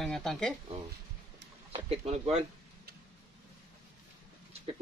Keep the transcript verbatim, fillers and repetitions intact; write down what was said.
Nga tangke? Oh. Sakit mo nagkuan. Sakit.